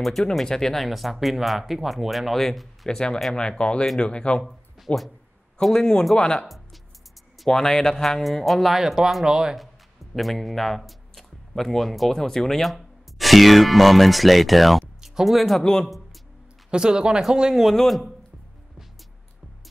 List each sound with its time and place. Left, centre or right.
0.0 s speech: centre
3.3 s a man's voice: centre
4.4 s speech: centre
5.6 s a man's voice: centre
6.4 s music: centre
7.3 s speech: centre
10.1 s a man's voice: centre
16.7 s speech: centre
17.6 s speech: centre